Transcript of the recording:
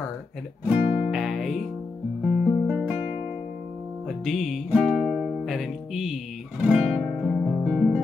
An A, a D, and an E.